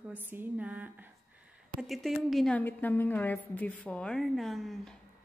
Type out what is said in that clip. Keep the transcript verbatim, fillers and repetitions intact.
Kusina. At ito yung ginamit naming ref before ng